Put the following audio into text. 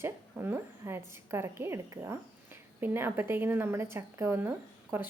ഒന്ന് അരച്ച് കറക്കി എടുക്കുക. പിന്നെ അപ്പോഴത്തേക്കിനും നമ്മുടെ ചക്ക ഒന്ന് കുറച്ച്.